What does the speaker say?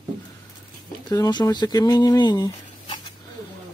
To muszą być takie mini, mini.